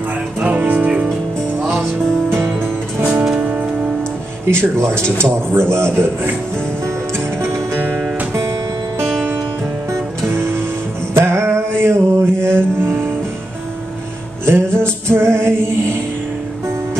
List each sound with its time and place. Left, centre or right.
0.4 s music: right
2.2 s music: right
3.1 s music: right
4.5 s speech: right
7.4 s music: right
10.3 s music: right
14.4 s music: right